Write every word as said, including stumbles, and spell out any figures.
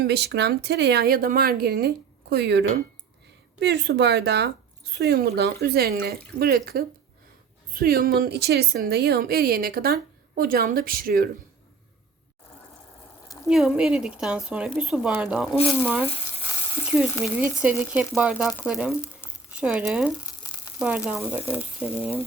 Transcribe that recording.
beş gram tereyağı ya da margarini koyuyorum. Bir su bardağı suyumu da üzerine bırakıp suyumun içerisinde yağım eriyene kadar ocağımda pişiriyorum. Yağım eridikten sonra bir su bardağı unum var. iki yüz mililitrelik hep bardaklarım. Şöyle bardağımı da göstereyim.